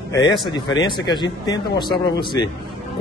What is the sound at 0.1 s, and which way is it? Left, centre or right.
A man's voice, centre.